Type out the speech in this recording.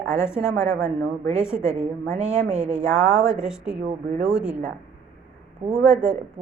ಹಲಸಿನ ಮರವನ್ನು ಬೆಳೆಸಿದರೆ ಮನೆಯ ಮೇಲೆ ಯಾವ ದೃಷ್ಟಿಯೂ ಬೀಳುವುದಿಲ್ಲ.